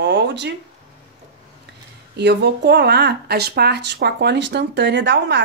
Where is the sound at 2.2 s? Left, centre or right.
Right.